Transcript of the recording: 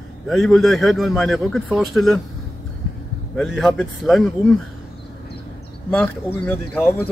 Ja, ich wollte euch heute mal meine Rocket vorstellen, weil ich habe jetzt lang rum gemacht, ob ich mir die kaufen.